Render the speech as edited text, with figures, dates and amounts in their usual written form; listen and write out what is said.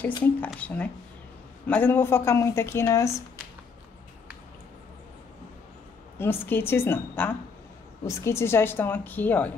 E sem caixa, né? Mas eu não vou focar muito aqui nos kits não, tá? Os kits já estão aqui, olha.